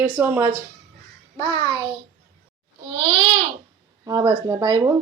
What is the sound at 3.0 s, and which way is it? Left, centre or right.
Babbling, centre.